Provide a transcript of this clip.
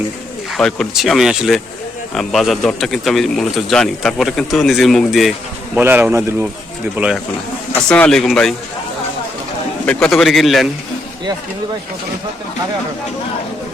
ক্রয় করছি। আমি আসলে বাজার দরটা কিন্তু আমি মূলত জানি, তারপরে কিন্তু নিজের মুখ দিয়ে বলা আর ওনাদের মুখ দিয়ে বলা এখন। আসসালামু আলাইকুম ভাই। ভাই কত করে কিনলেন? পেঁয়াজ কিনলি ভাই 1700 1850।